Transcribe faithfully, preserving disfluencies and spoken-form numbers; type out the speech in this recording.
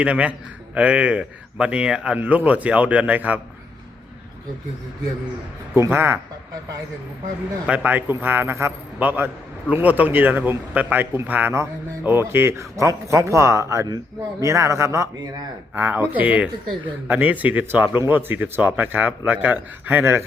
ได้ไหมเออบัดนี้อันลุงโหลดสิเอาเดือนใดครับ ก็คือเดือน กุมภา ปลายปลายเดือนกุมภาพันธ์ ปลายปลายกุมภานะครับบอกเอาลุงโรดต้องยืนยันนะผมปลายปลายกุมภาเนาะโอเค ของของพ่ออันมีหน้าเนาะครับเนาะ มีนะ อ่าโอเค ใกล้ๆกัน อันนี้ สี่สิบ สอบลุงโรดสี่สิบ สอบนะครับ แล้วก็ให้ในรา